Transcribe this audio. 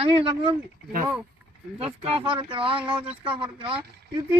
नहीं, लगभग 10 का फर्क रहा, 9-10 का फर्क रहा, क्योंकि।